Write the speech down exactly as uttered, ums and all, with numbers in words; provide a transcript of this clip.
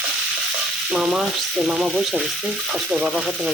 মামা আসছে, মামা বসে বসছে, তারপর বাবা কথা।